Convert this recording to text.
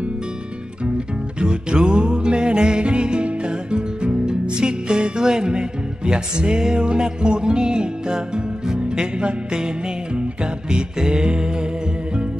Tu drume negrita, si te duerme, ve a hacer una cunita e vattene capite.